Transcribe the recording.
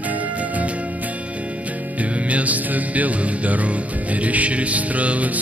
И вместо белых дорог мерещились травы.